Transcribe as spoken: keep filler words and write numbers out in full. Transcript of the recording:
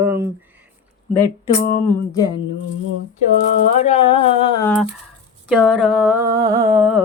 ব্যর্থম জন্ম চরা চর।